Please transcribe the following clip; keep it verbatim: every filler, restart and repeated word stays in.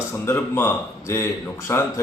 સંદર્ભમાં જે નુકસાન થયું.